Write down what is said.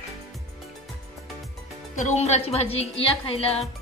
तर उमराची भाजी या खायला.